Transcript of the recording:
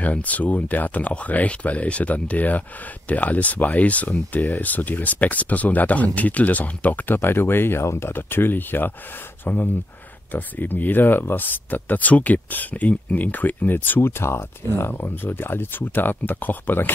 Hören zu und der hat dann auch recht, weil er ist ja dann der, der alles weiß, und der ist so die Respektsperson, der hat auch einen Titel, der ist auch ein Doktor, by the way, ja, und da natürlich, ja, sondern dass eben jeder was dazu gibt, eine Zutat, ja, und so die alle Zutaten, da kocht man dann.